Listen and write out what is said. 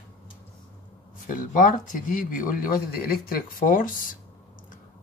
في ال part دي بيقول لي what is the electric force.